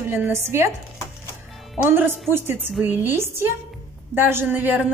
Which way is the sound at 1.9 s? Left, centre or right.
Right.